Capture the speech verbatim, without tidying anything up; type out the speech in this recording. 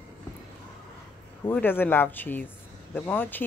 Who doesn't love cheese? The more cheese.